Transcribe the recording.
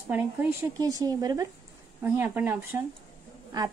પણ કહી શકીએ છીએ, બરાબર? અહીં આપણને ઓપ્શન.